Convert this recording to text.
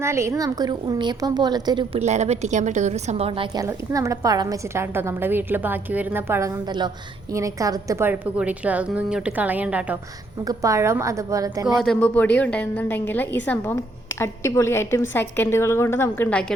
എന്നാലേ ഇത് നമുക്കൊരു ഉണ്ണിയപ്പം പോലത്തെ ഒരു പിള്ളേരെ പറ്റിക്കാൻ പറ്റുന്ന ഒരു സംഭവം ഉണ്ടാക്കിയാലോ. ഇത് നമ്മുടെ പഴം വെച്ചിട്ടാണ് കേട്ടോ. നമ്മുടെ വീട്ടിൽ ബാക്കി വരുന്ന പഴമുണ്ടല്ലോ, ഇങ്ങനെ കറുത്ത് പഴുപ്പ് കൂടിയിട്ടുള്ള, അതൊന്നും ഇങ്ങോട്ട് കളയണ്ട കേട്ടോ. നമുക്ക് പഴം അതുപോലെ തന്നെ ഗോതമ്പ് പൊടി ഉണ്ടെന്നുണ്ടെങ്കിൽ ഈ സംഭവം അടിപൊളിയായിട്ടും സെക്കൻഡുകൾ കൊണ്ട് നമുക്ക് ഉണ്ടാക്കി.